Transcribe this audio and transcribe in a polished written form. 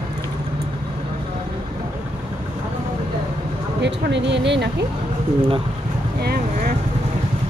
হেডফোনে নিয়ে নেই নাকি? না। হ্যাঁ।